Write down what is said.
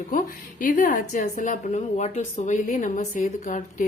இருக்கும். இது அச்சு அசலா அப்படின்னு ஹோட்டல் சுவையிலேயே நம்ம செய்து காட்டி.